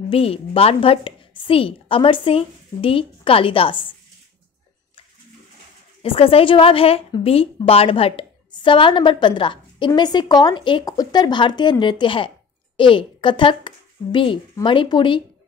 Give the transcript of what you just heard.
B Banabhatta, C Amar Singh, D Kalidas. इसका सही जवाब है बी बाणभट्ट। सवाल नंबर 15, इनमें से कौन एक उत्तर भारतीय नृत्य है? A Kathak, B Manipuri,